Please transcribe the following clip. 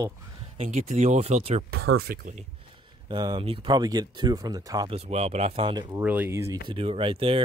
And get to the oil filter perfectly. You could probably get to it from the top as well, but I found it really easy to do it right there.